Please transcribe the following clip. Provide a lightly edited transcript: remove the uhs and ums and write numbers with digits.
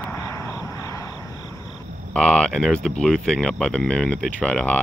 And there's the blue thing up by the moon that they try to hide.